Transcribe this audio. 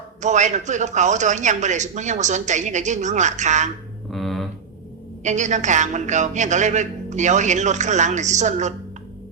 พอไหวนั่นคุยกับเขาแต่ว่าเฮียงบ่ได้เฮียงบ่สนใจเฮียงก็ยืนอยู่ข้างหลังข้าง อืม ยังยืนข้างๆมันก็เฮียงก็เลยไปเดี๋ยวเห็นรถข้างหลังนี่สิชนรถ